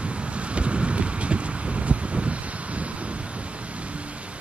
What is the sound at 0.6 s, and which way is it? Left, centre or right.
Wind noise, right.